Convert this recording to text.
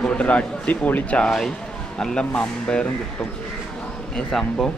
ഇവിടെ ഒരു അടിപൊളി ചായയും നല്ല മമ്പയറും കിട്ടും. ഈ സംഭവം.